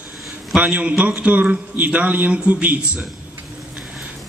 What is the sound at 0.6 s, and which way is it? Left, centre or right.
A man's voice, centre.